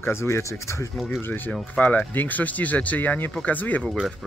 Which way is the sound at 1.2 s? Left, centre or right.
Left.